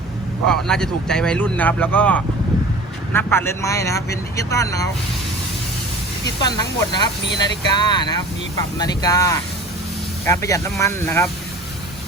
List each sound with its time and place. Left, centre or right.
0.4 s speech: centre
6.4 s speech: centre